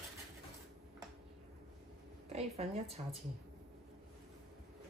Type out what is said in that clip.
雞粉1茶匙。